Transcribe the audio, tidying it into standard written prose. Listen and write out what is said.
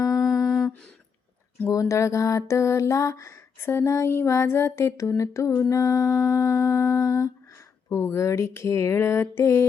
गोंधळ घातला सनई वाजते तुन तुन, फुगडी खेळते.